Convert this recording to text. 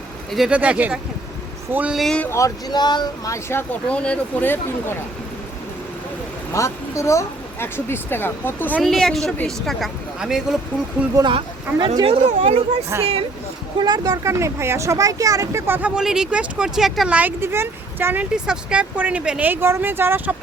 এই যে এটা দেখেন, দেখেন। ফুললি অরিজিনাল মাইশা কটনের উপরে পিন করা, মাত্র 120 টাকা। কত সুন্দর অনলি 120 টাকা। আমি এগুলো ফুল খুলবো না, কারণ আমরা যেহেতু এগুলো all over same, খোলার দরকার নেই ভাইয়া। সবাইকে আরেকটা কথা বলি, রিকোয়েস্ট করছি, একটা লাইক দিবেন, চ্যানেলটি সাবস্ক্রাইব করে নেবেন। এই গরমে যারা সব।